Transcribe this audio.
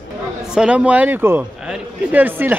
السلام عليكم. كي داير السي؟